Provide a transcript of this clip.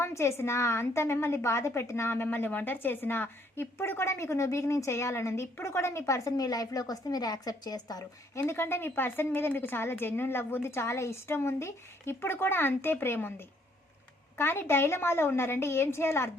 చేసినా, అంత మిమ్మల్ని బాధ పెట్టినా, మిమ్మల్ని ఒంటరి చేసినా, ఇప్పుడు కూడా మీకు న్యూ బిగినింగ్ చేయాలనుంది. ఇప్పుడు కూడా మీ పర్సన్ మీ లైఫ్లోకి వస్తే మీరు యాక్సెప్ట్ చేస్తారు. ఎందుకంటే మీ పర్సన్ మీద మీకు చాలా జెన్యున్ లవ్ ఉంది, చాలా ఇష్టం ఉంది, ఇప్పుడు కూడా అంతే ప్రేమ ఉంది. కానీ డైలమాలో ఉన్నారండి, ఏం చేయాలో అర్థం.